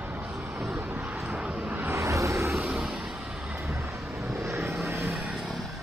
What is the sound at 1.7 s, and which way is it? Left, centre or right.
Vehicle, right.